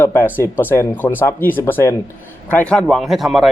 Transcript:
80%คน sub 20%ใครคาดหวังให้ทำอะไร